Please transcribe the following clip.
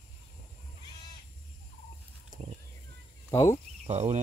Bau? Bau.